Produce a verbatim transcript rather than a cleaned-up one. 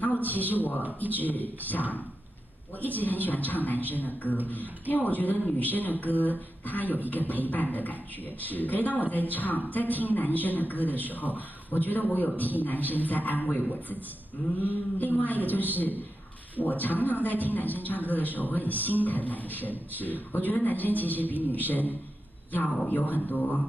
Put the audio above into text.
然后其实我一直想，我一直很喜欢唱男生的歌，因为我觉得女生的歌它有一个陪伴的感觉。是。可是当我在唱、在听男生的歌的时候，我觉得我有替男生在安慰我自己。嗯。另外一个就是，我常常在听男生唱歌的时候，我很心疼男生。是。我觉得男生其实比女生要有很多。